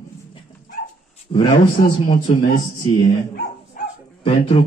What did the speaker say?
Vreau să-ți mulțumesc ție pentru